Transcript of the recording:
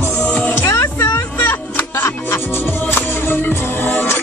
Go, Sosa!